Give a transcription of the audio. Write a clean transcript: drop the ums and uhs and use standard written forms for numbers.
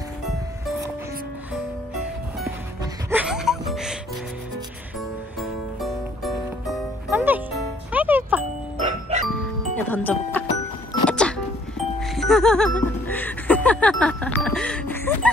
안돼. 아이고 예뻐. 이거 던져볼까? 아차.